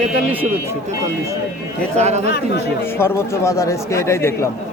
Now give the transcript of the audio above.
4300 বেচছি, 4300, 4300। সর্বোচ্চ বাজার আজকে এটাই দেখলাম।